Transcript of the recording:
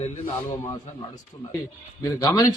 నాలుగో మాసం నడుస్తున్నది. మీరు గమనించ.